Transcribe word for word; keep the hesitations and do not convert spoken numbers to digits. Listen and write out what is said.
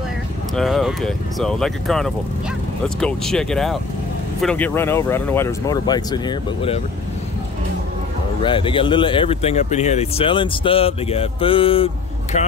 Oh, okay. So like a carnival. Yeah. Let's go check it out. If we don't get run over, I don't know why there's motorbikes in here, but whatever. All right, they got a little of everything up in here. They selling stuff. They got food.